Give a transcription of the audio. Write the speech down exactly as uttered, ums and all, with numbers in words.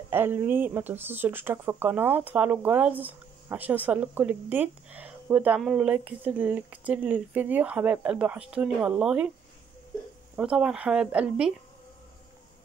قلبي ما تنسوش الاشتراك في القناة وتفعلوا الجرس عشان يوصلكوا كل جديد، وتعملوا لايك كتير كتير للفيديو. حبايب قلبي وحشتوني والله. وطبعا حبايب قلبي.